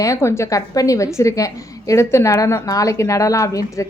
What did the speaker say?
கொஞ்சம் கட் பண்ணி வச்சுருக்கேன், எடுத்து நடணும், நாளைக்கு நடலாம் அப்படின்ட்டு.